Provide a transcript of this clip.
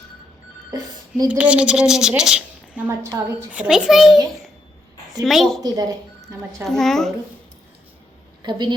ನಿದ್ರೆ ನಿದ್ರೆ ನಿದ್ರೆ. ನಮ್ಮ ಚಾವಿಕ್ ಟ್ರಿಪ್ ಹೋಗ್ತಿದ್ದಾರೆ ನಮ್ಮ ಚಾವಿಕ್ ಅವರು ಕಬಿನಿ.